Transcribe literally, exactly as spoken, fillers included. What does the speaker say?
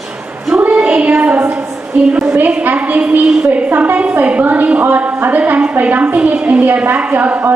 Rural areas of include waste as they see fit, sometimes by burning or other times by dumping it in their backyards or.